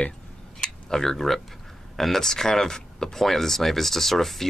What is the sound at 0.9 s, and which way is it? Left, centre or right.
Speech, centre.